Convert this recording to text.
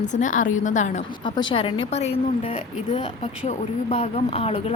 അറിയുന്നതാണ്. അപ്പോൾ ശരണ്യ പറയുന്നുണ്ട്, ഇത് പക്ഷെ ഒരു വിഭാഗം ആളുകൾ.